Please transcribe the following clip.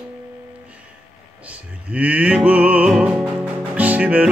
Σε λίγο ξημερώνει.